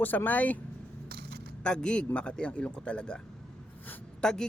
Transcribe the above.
Sa may Taguig, Makati ang ilong ko talaga. Taguig.